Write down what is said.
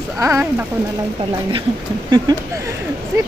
Ay, naku na lang talaga. Si